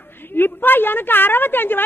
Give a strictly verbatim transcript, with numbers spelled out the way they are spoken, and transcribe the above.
இப்ப எனக்கு அறுபத்தி அஞ்சு.